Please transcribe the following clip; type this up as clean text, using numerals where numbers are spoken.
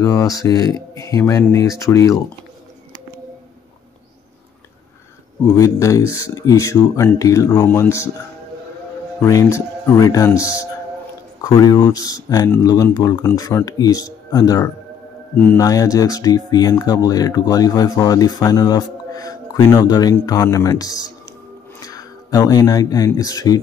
Say Heyman needs to deal with this issue until Roman Reigns returns. Cody Rhodes and Logan Paul confront each other. Nia Jax defeats Bianca Belair to qualify for the final of Queen of the Ring tournaments. LA Knight and Street.